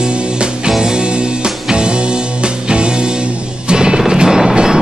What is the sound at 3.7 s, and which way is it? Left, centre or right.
Music, centre.